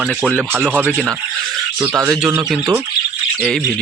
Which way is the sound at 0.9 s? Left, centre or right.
Centre.